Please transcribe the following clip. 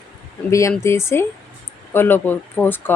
బియ్యం తీసి ఒళ్ళో పోసుకోవాలి.